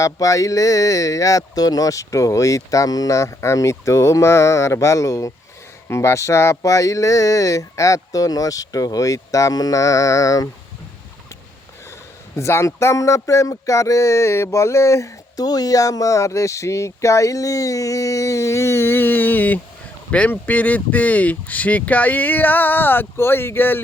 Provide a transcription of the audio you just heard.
পাইলে এত নষ্ট হইতাম না। আমি তোমার ভালো বাসা পাইলে এত নষ্ট হইতাম না। জানতাম না প্রেম কারে বলে, তুই আমার শিখাইলি। প্রেম প্রীতি শিখাইয়া কই গেলি?